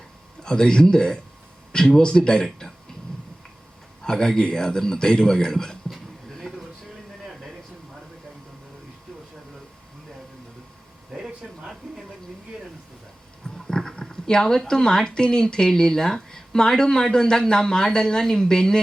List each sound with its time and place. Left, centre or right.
0.4 s speech: centre
4.0 s speech: centre
11.1 s a sound: centre
13.7 s speech: centre